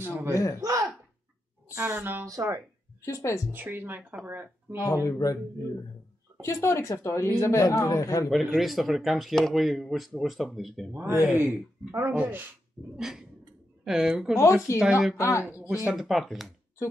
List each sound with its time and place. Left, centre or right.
0.3 s a man's voice: left
0.6 s a sound: right
1.8 s speech: right
2.2 s speech: right
3.1 s a man's voice: left
3.5 s speech: right
4.7 s speech: left
6.4 s a man's voice: left
8.5 s speech: centre
10.9 s speech: right
12.9 s a woman's voice: centre
15.1 s a man's voice: left
15.7 s speech: centre